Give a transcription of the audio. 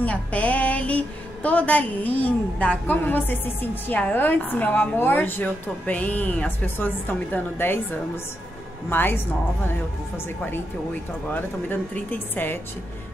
A pele toda linda. Como você se sentia antes, meu amor? Hoje eu tô bem, as pessoas estão me dando 10 anos mais nova, né? Eu vou fazer 48 agora, estão me dando 37.